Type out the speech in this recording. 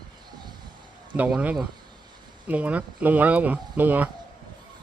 โดนครับผม นัวนะนัวนะครับผมนัว